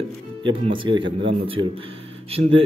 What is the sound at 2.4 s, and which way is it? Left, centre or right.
Speech, right.